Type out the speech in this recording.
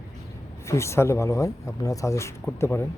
Fish ছাড়লে ভালো হয়, আপনারা সাজেস্ট করতে পারেন।